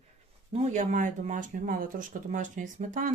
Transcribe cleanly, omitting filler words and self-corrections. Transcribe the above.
Ну, я мала трошки домашньої сметани.